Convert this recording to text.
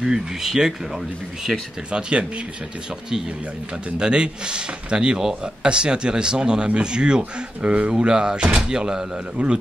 Du siècle, alors le début du siècle c'était le 20e puisque ça a été sorti il y a une vingtaine d'années, c'est un livre assez intéressant dans la mesure où